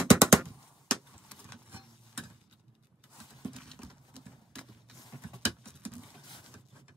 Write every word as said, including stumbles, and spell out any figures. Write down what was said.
(no speech)